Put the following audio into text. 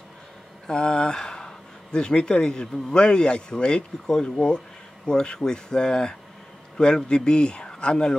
This meter is very accurate because it works with 12 dB analog.